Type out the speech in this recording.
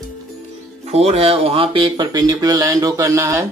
4 है वहाँ पे एक perpendicular line draw करना है।